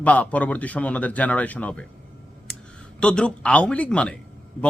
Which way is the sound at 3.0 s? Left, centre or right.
Centre.